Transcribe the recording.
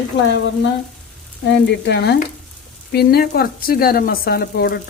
ഫ്ലേവറിന് വേണ്ടിയിട്ടാണ്. പിന്നെ കുറച്ച് ഗരം മസാല പൗഡർ ഇട്ട്.